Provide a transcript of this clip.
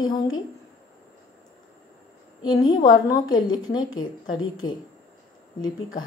होंगी। इन्हीं वर्णों के लिखने के तरीके लिपि कहा।